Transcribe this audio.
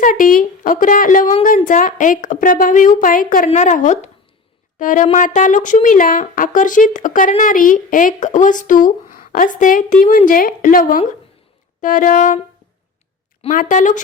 साठी 11 लवंगांचा एक प्रभावी उपाय करणार आहोत. तर माता लक्ष्मीला आकर्षित करणारी एक वस्तू असते, ती म्हणजे लवंग. तर माता लक्ष्मी.